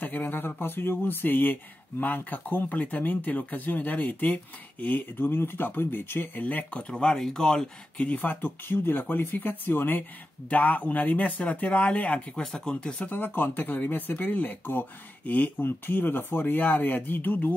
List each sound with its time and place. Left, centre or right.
0.0 s speech: left
6.4 s speech: left
7.2 s speech: centre
8.0 s speech: left
10.5 s speech: left
13.0 s speech: left